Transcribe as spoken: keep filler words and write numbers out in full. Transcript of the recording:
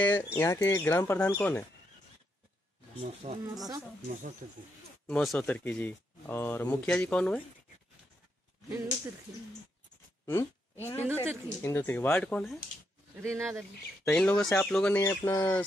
यहाँ के ग्राम प्रधान कौन है? मोसो तिर्की जी। और मुखिया जी कौन हुए? हिंदू तिर्की। हम्म? हिंदू तिर्की। हिंदू तिर्की। वार्ड कौन है? रीना देवी। तो इन लोगों से आप लोगों ने अपना।